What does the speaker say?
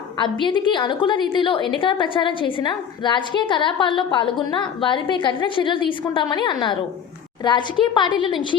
అభ్యర్థికి అనుకూల రీతిలో ఎన్నికల ప్రచారం చేసినా, రాజకీయ కలాపాల్లో పాల్గొన్న వారిపై కఠిన చర్యలు తీసుకుంటామని అన్నారు. రాజకీయ పార్టీల నుంచి.